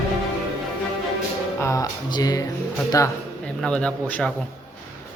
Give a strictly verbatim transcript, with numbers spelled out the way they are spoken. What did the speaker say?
આ જે હતા એમના બધા પોશાકો.